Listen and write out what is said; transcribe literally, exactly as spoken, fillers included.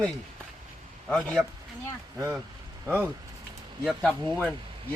เอาเหยียบ อันเนี้ย เออเอาเหยียบจับหูมัน